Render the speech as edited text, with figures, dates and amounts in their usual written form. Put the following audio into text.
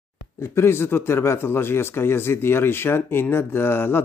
ال président تربات la JSK يزيد ياريشان إند la.